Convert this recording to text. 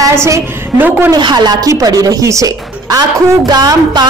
છે. લોકોને હાલાકી પડી રહી છે. આખું ગામ.